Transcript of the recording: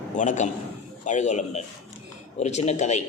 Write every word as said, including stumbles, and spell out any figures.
வணக்கம், வாழ்க வளமுடன். ஒரு சின்ன கதை.